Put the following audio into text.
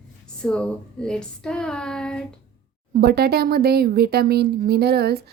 So let's start. बटाट्यामध्ये vitamin, minerals.